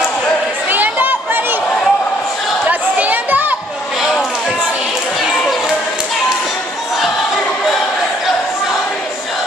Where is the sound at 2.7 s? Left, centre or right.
Right.